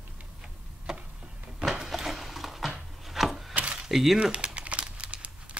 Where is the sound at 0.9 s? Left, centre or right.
Centre.